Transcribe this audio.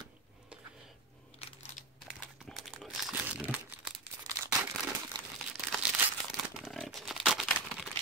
Let's see. All right.